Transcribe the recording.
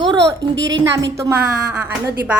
Siguro hindi rin namin to ano, 'di ba?